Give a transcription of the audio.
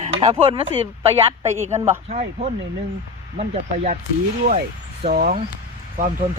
ถ้าพ่นมันสิประหยัดไปอีกแม่นบ่ ใช่ พ่นนี่หนึ่ง มันจะประหยัดสีด้วย สอง ความทน